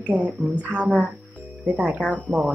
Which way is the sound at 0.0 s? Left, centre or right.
Right.